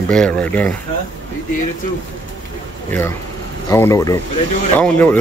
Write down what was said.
Bad right there. Huh? He did it too. Yeah. I don't know what the